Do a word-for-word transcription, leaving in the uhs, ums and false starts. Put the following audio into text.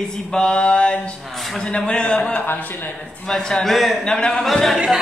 Bunch. Ha. Macam nama dia apa? Tak function lah. Macam nama-nama macam.